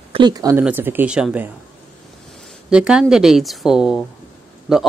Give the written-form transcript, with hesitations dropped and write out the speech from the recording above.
Click on the notification bell. The candidate for the